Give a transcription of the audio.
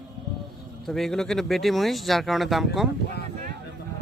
তবে এগুলো কিন্তু বেটি মহিষ, যার কারণে দাম কম।